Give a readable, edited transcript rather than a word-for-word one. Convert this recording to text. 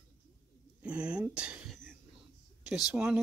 And this one.